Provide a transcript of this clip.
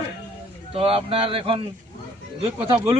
তো আপনার এখন দুই কথা বলুন।